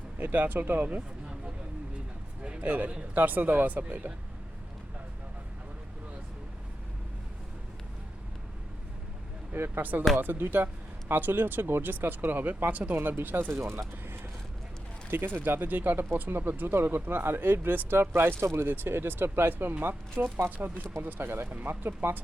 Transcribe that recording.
এটা আঁচলটা হবে, এই দেখেন টার্সেল দেওয়া আছে আপনার। এটা টার্সেল দেওয়া আছে, দুইটা আঁচলই হচ্ছে গর্জিয়াস কাজ করা হবে। 5 হাত ওড়না, বিশাল সাইজ ওড়না, ঠিক আছে? যাদের যেই কালারটা পছন্দ আপনার দ্রুত অর্ডার করতে পারেন। আর এই ড্রেসটার প্রাইসটা বলে দিচ্ছি, এই ড্রেসটার প্রাইস পাবেন মাত্র 5250 টাকা। দেখেন মাত্র 5।